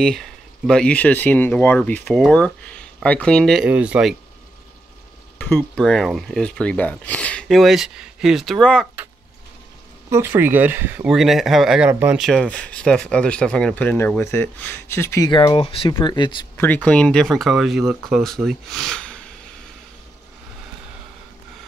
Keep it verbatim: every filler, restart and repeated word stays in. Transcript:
But you should have seen the water before I cleaned it. It was like poop brown. It was pretty bad. Anyways, here's the rock. Looks pretty good. We're gonna have, I got a bunch of stuff, other stuff I'm gonna put in there with it. It's just pea gravel. Super, it's pretty clean, different colors. You look closely.